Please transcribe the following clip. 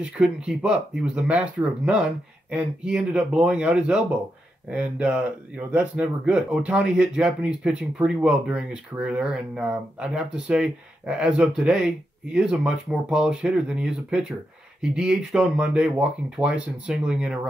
Just couldn't keep up. He was the master of none, and he ended up blowing out his elbow. And, you know, that's never good. Ohtani hit Japanese pitching pretty well during his career there. And I'd have to say, as of today, he is a much more polished hitter than he is a pitcher. He DH'd on Monday, walking twice and singling in a run.